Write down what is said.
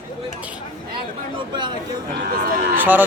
সর।